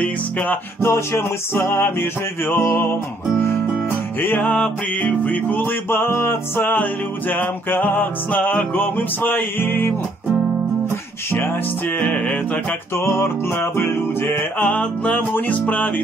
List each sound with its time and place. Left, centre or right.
0.0 s music: left
0.7 s music: left
4.2 s music: left
5.9 s music: left
12.0 s music: centre
12.9 s music: left